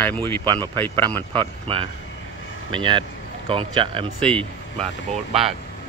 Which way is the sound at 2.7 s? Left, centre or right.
Centre.